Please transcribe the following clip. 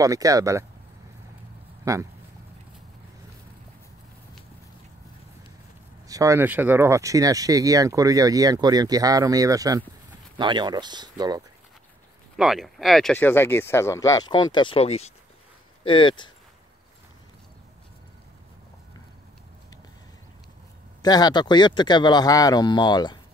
Valami kell bele. Nem. Sajnos ez a rohadt sínesség ilyenkor, ugye, hogy ilyenkor jön ki 3 évesen, nagyon rossz dolog. Nagyon. Elcseszi az egész szezont. Lásd Contest Logist, őt. Tehát akkor jöttök ezzel a hárommal.